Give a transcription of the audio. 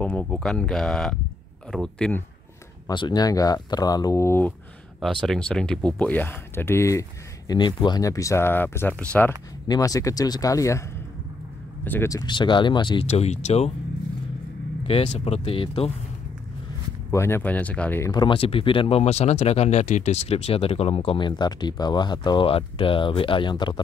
Pemupukan nggak rutin, maksudnya nggak terlalu sering-sering dipupuk ya. Jadi ini buahnya bisa besar-besar. Ini masih kecil sekali ya, masih kecil sekali, masih hijau-hijau. Oke, seperti itu. Buahnya banyak sekali. Informasi bibit dan pemesanan silahkan lihat di deskripsi atau di kolom komentar di bawah, atau ada WA yang tertera.